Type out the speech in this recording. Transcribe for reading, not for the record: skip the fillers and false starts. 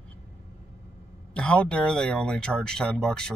How dare they only charge 10 bucks for